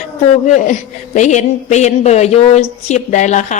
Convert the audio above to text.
ปู่คือไปเห็นเบอร์อยู่คลิปใดล่ะคะ